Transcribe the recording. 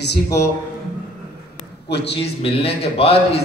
किसी को कोई चीज़ मिलने के बाद ही।